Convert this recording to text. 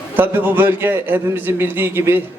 Tabii bu bölge hepimizin bildiği gibi.